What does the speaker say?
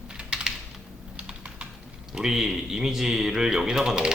우리 이미지를 여기다가 넣어.